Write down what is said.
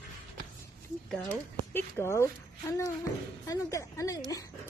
Ikaw, ano?